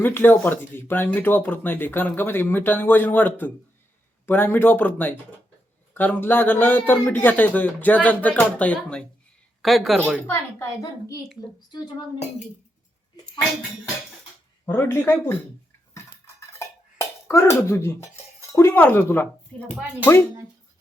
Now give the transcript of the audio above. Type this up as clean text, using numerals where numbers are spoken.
मीठ लय वापरते ती, पण आम्ही मीठ वापरत नाही लय. कारण का माहिती का, मिठाने वजन वाढतं, पण आम्ही मीठ वापरत नाही, कारण लागलं तर मीठ घेता येतं, ज्या झालं तर काढता येत नाही. काय कारभार? घे की पाणी काय धर, घे इथलं शिवच्या मागणी घे. आहे की. रडली काय पोरगी? का रडत तुझी? कुणी मारलं तुला? तिला पाणी होय? दिलं नाही.